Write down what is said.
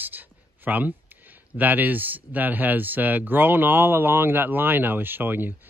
From that has grown all along that line I was showing you.